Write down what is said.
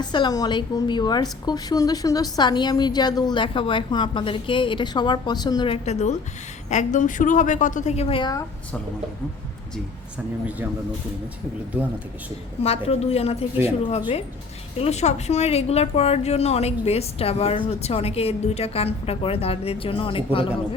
আসসালামু আলাইকুম ভিউয়ার্স, খুব সুন্দর সুন্দর সানিয়া মির্জা দুল দেখাবো এখন আপনাদেরকে। এটা সবার পছন্দের একটা দুল। একদম শুরু হবে কত থেকে ভাইয়া? আসসালামু আলাইকুম। জি, সানিয়া মির্জা আমরা নতুন এনেছি, এগুলো 2 আনা থেকে শুরু হবে। মাত্র 2 আনা থেকে শুরু হবে। এগুলো সবসময় রেগুলার পরার জন্য অনেক বেস্ট। আবার হচ্ছে অনেকে দুইটা কান ফোটা করে, তাদের জন্য অনেক ভালো হবে।